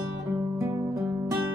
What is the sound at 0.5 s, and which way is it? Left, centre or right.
Music, centre.